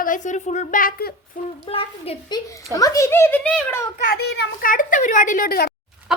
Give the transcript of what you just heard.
Guys, ഒരു full black guppy. നമുക്ക് ഇനി ഇതിനെ ഇവിടെ വെക്കാം. അത് നമുക്ക് അടുത്ത പരിപാടിയിലോട്ട് കടക്കാം.